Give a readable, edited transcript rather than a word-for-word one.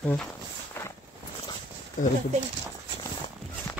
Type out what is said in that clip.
Nothing.